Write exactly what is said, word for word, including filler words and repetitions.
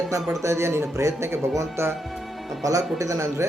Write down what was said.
ಪ್ರಯತ್ನ ಪಡ್ತಾ ಇದೆಯಾ, ನಿನ್ನ ಪ್ರಯತ್ನಕ್ಕೆ ಭಗವಂತ ಫಲ ಕೊಟ್ಟಿದ್ದಾನೆ ಅಂದರೆ.